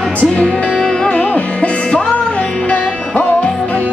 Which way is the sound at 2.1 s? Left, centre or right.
Left.